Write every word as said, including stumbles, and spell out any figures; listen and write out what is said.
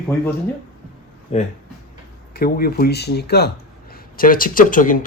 보이거든요. 예. 계곡이 보이시니까 제가 직접 저긴.